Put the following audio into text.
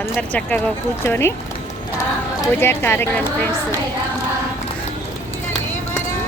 అందరు చక్కగా కూర్చొని పూజా కార్యక్రమం ఫ్రెండ్స్.